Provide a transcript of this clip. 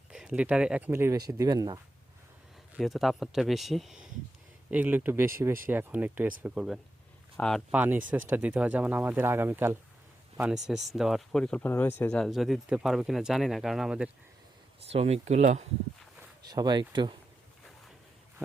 লিটারে 1 মিলির বেশি দিবেন না, যেহেতু তাপমাত্রা বেশি, এগুলো একটু বেশি বেশি এখন একটু স্প্রে করবেন। আর পানি সেচটা দিতে হয়, যেমন আমাদের আগামীকাল পানি সেচ দেওয়ার পরিকল্পনা রয়েছে, যদি দিতে পারবে কিনা জানি না, কারণ আমাদের শ্রমিকগুলো সবাই একটু।